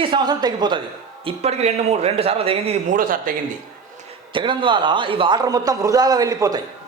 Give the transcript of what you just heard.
సంవత్సరం తెగిపోతుంది. ఇప్పటికి రెండు సార్లు తెగింది, ఇది మూడోసారి తెగింది. తెగడం ద్వారా ఈ వాటర్ మొత్తం వృధాగా వెళ్ళిపోతాయి.